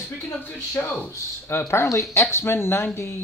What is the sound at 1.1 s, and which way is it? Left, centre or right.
Speech, left.